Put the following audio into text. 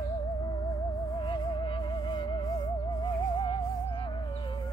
(no speech)